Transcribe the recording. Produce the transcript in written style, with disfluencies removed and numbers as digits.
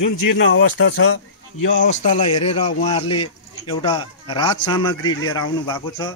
जुन जीर्ण अवस्था छ, यो अवस्थालाई हेरेर उहाँहरूले एउटा राहत सामग्री लिएर आउनु भएको छ।